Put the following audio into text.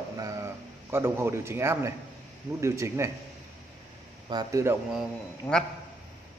Là có đồng hồ điều chỉnh áp này, nút điều chỉnh này và tự động ngắt.